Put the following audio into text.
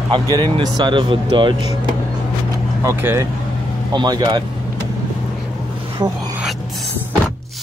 I'm getting this side of a Dodge. Okay. Oh my god. What?